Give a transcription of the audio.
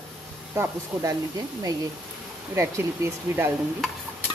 तो आप उसको डाल लीजिए। मैं ये red chilli paste भी डाल दूँगी।